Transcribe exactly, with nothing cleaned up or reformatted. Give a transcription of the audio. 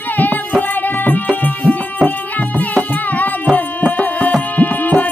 बड़ा जिंदगिया में आग हो।